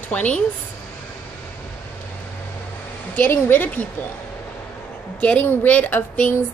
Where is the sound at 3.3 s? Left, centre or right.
Left.